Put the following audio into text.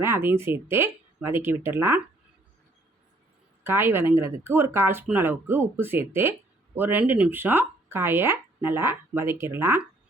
அதையும் சேர்த்து வதக்கி விட்டுடலாம். காய் வதங்குறதுக்கு ஒரு 1/4 ஸ்பூன் அளவுக்கு உப்பு சேர்த்து ஒரு 2 நிமிஷம் காயை நல்லா வதக்கிடலாம்.